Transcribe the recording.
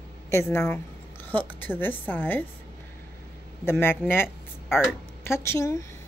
Is now hooked to this size. The magnets are touching.